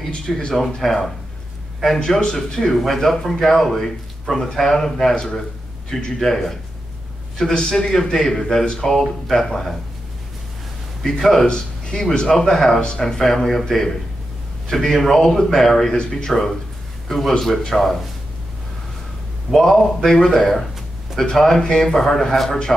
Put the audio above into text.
Each to his own town. And Joseph too went up from Galilee, from the town of Nazareth, to Judea, to the city of David that is called Bethlehem, because he was of the house and family of David, to be enrolled with Mary, his betrothed, who was with child. While they were there, the time came for her to have her child.